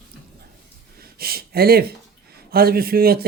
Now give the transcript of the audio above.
Şş, Elif. Hadi bir su getir.